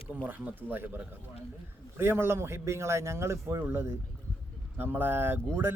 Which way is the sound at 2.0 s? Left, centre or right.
Right.